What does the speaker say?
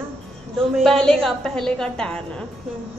2 महीने पहले का टैन है।